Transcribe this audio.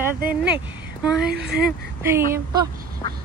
7, 8. 1, 2, 3, and 4.